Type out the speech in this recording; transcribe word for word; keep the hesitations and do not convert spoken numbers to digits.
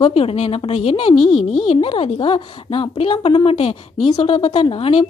கோபி உடனே என்ன பண்ணுற, என்ன நீ நீ என்ன ராதிகா, நான் அப்படிலாம் பண்ண மாட்டேன், நீ சொல்கிறத பார்த்தா நானே.